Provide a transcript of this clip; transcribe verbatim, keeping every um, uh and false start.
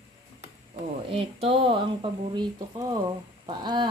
Oh, ito ang paborito ko. Paa.